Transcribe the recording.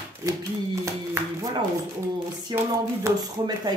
Et puis, voilà, si on a envie de se remettre à